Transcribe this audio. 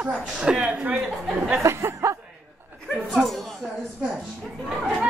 Yeah, try it. For total satisfaction.